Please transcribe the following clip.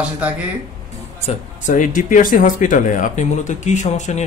পাশে থাকি। স্যার, এই ডিপিআরসি হসপিটালে আপনি মূলত কি সমস্যা নিয়ে?